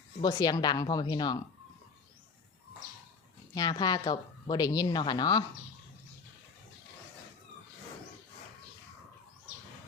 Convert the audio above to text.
บ่เสียงดังพ่อแม่พี่น้อง ยาผ้ากับบ่ได้ยินเนาะค่ะเนาะ